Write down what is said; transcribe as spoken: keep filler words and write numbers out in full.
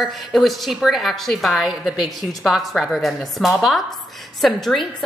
It was cheaper to actually buy the big, huge box rather than the small box. Some drinks.